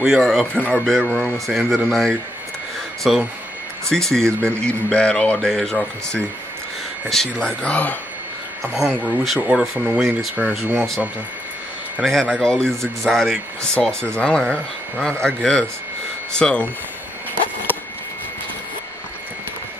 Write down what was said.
We are up in our bedroom. It's the end of the night. So Cece has been eating bad all day, as y'all can see. And she like, oh, I'm hungry. We should order from the Wing Experience. You want something? And they had like all these exotic sauces. I'm like, I guess. So.